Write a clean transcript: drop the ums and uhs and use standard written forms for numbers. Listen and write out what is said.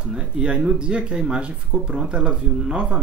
Né? E aí no dia que a imagem ficou pronta, ela viu novamente.